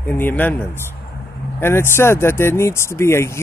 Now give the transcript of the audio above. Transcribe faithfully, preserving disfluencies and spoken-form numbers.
in the amendments. And it said that there needs to be a